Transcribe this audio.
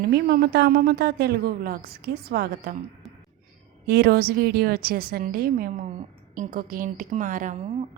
మీ మమతా తెలుగు వ్లాగ్స్కి స్వాగతం. ఈరోజు వీడియో వచ్చేసండి, మేము ఇంకొక ఇంటికి మారాము.